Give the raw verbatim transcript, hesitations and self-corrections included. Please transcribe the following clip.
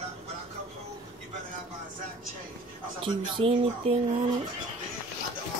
Do you see anything on it?